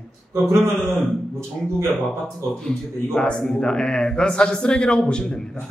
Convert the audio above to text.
그러면은 뭐 전국에 뭐 아파트가 어떻게 움직였다 이거 맞습니다. 예, 그건 사실 쓰레기라고 보시면 됩니다.